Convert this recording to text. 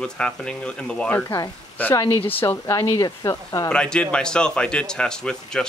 What's happening in the water. Okay. So I need to fill. But I did myself. I did test with just